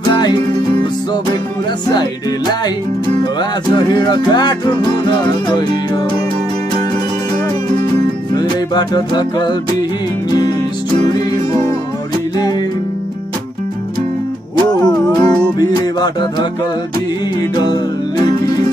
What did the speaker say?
भाइ सबै कुरा साइडलाई आज हेर कार्टुन हुन गयो। भिरैबाट धकल दिई निष्ठुरी मोरीले, ओ भिरैबाट धकल दिई डल्ले।